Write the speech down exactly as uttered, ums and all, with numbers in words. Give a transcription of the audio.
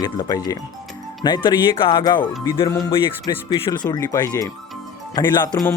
घेतलं पाहिजे. नाहीतर एक आगाव बिदर मुंबई एक्सप्रेस स्पेशल सोडली पाहिजे आणि लातूर मुंबई.